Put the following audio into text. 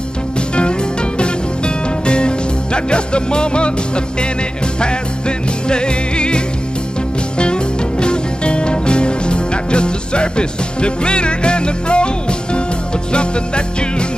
Not just a moment of any passing day. Not just the surface, the glitter and the glow, but something that you